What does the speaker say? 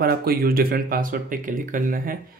पर आपको use different password पे क्लिक करना है।